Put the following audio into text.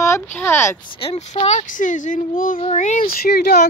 Bobcats and foxes and wolverines for your dog.